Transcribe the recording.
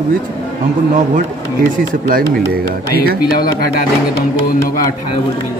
बीच हमको 9 volt AC supply मिलेगा, ठीक है। पीला वाला हटा देंगे तो हमको 9 का 18 वोल्ट मिल।